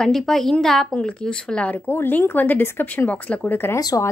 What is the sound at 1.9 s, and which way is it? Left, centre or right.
Speech, left.